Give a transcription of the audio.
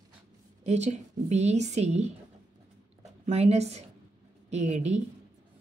ایہہ چ BC minus AD۔